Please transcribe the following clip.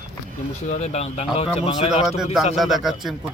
যে মুর্শিদাবাদে দাঙ্গা আপনার হচ্ছে, বাংলায় রাষ্ট্রপতি মুর্শিদাবাদের দাঙ্গা শাসন দরকার। দেখাচ্ছেন।